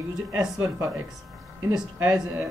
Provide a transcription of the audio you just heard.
Used S1 for x as.